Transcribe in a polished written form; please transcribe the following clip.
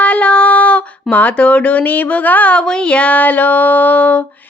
మా తోడు నీవుగా ఉయ్యాలో.